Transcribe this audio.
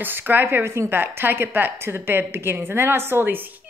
Just scrape everything back, take it back to the bare beginnings. And then I saw this